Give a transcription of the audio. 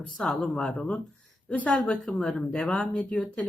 Sağ olun, var olun. Özel bakımlarım devam ediyor.